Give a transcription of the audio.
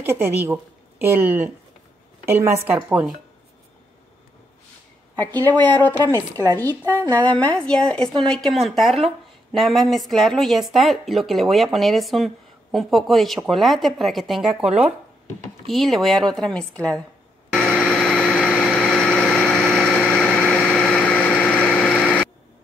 Que te digo, el mascarpone. Aquí le voy a dar otra mezcladita, nada más. Ya esto no hay que montarlo, nada más mezclarlo, ya está. Lo que le voy a poner es un poco de chocolate para que tenga color. Y le voy a dar otra mezclada.